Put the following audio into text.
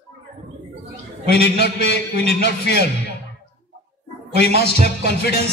We need not fear. We must have confidence.